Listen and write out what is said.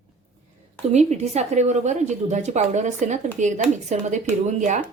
तुम्ही पिठी साखरेबरोबर जी दुधाची पावडर असते ना, तर ती एकदा मिक्सरमध्ये फिरवून घ्या.